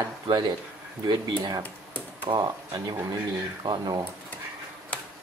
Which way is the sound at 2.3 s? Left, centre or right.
Right.